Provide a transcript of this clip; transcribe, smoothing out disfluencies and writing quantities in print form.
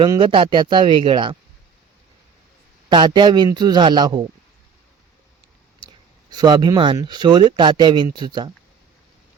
रंग तात्याचा वेगळा. तात्या विंचू झाला हो. स्वाभिमान शोध तात्या विंचूचा.